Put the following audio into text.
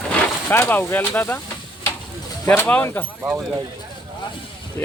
काय भाव गेला दादा? 1352 का?